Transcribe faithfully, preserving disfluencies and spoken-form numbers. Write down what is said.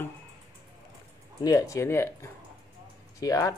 នេះជានេះជាអត់?